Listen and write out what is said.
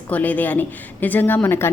చేసుకోలేదే అని. నిజంగా మన